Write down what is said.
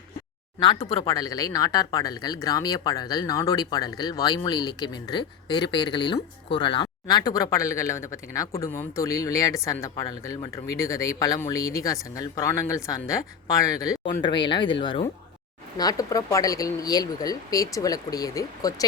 நாட்டுப்புற பாடல்களை நாட்டார் பாடல்கள், கிராமிய பாடல்கள், நாடோடி பாடல்கள், வாய்மொழி இலக்கியம் என்று வேறு பெயர்களிலும் கூறலாம். நாட்டுப்புற பாடல்களில் வந்து பார்த்திங்கன்னா குடும்பம், தொழில், விளையாட்டு சார்ந்த பாடல்கள் மற்றும் விடுகதை, பழமொழி, இதிகாசங்கள், புராணங்கள் சார்ந்த பாடல்கள் போன்றவையெல்லாம் இதில் வரும். நாட்டுப்புற பாடல்களின் இயல்புகள்: பேச்சு வழக்குடையது, கொச்சை.